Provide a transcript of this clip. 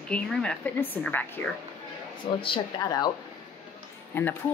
Game room and a fitness center back here. So let's check that out. And the pool.